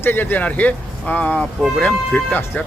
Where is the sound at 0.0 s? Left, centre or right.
Left.